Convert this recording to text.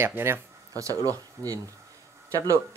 Đẹp nha anh em, thật sự luôn, nhìn chất lượng.